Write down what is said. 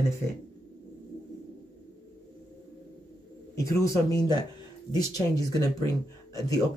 Benefit. It could also mean that this change is going to bring the